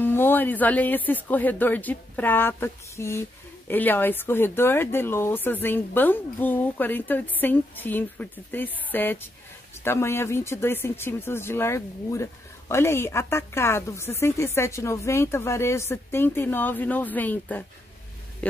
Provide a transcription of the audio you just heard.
Amores, olha esse escorredor de prata aqui. Ele, ó, escorredor de louças em bambu, 48 centímetros por 37, de tamanho a 22 centímetros de largura. Olha aí, atacado, R$ 67,90, varejo R$ 79,90. Eu